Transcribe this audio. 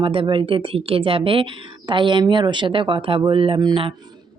আমাদের বাড়িতে থেকে যাবে, তাই আমি আর ওর সাথে কথা বললাম না।